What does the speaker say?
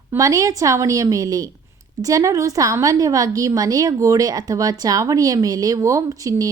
ಮನೆಯ ಚಾವಣಿಯ ಮೇಲೆ. ಜನರು ಸಾಮಾನ್ಯವಾಗಿ ಮನೆಯ ಗೋಡೆ ಅಥವಾ ಚಾವಣಿಯ ಮೇಲೆ ಓಂ ಚಿಹ್ನೆ.